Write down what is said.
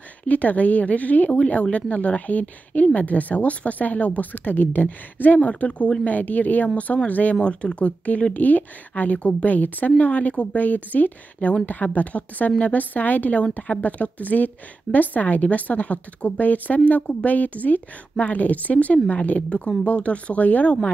لتغيير الريق ولأولادنا اللي رايحين المدرسة. وصفة سهلة وبسيطة جدا زي ما قلت لكم. والمقادير إيه يا ام سمر؟ زي ما قلت لكم كيلو دقيق عليه كوباية سمنة وعليه كوباية زيت. لو انت حابة تحط سمنة بس عادي، لو انت حابة تحط زيت بس عادي، بس أنا حطيت كوباية سمنة وكوباية زيت، معلقة سمسم، معلقة بيكنج باودر صغيرة، ومعلقة.